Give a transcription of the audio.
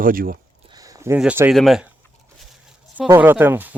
Chodziło. Więc jeszcze idziemy z powrotem.